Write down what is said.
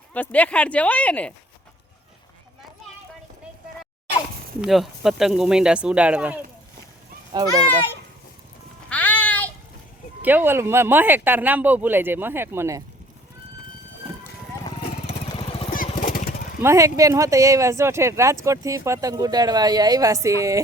બસ દેખાડજે હોય ને. જો પતંગો મીંડા ઉડાડવા આવડે આવડે. કેવું ઓલું મહેક, તાર નામ બહુ ભૂલાઈ જાય મહેક મને. મહેક બેન હોત આવ્યા જો ઠેઠ રાજકોટ થી પતંગ ઉડાડવા અહીંયા આવ્યા છે.